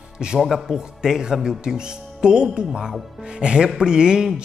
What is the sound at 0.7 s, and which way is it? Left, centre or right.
Speech, centre.